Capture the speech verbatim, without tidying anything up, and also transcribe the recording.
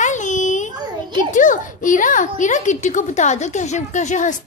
अली किट्टू, ईरा ईरा किट्टू को बता दो कैसे कैसे हंसते।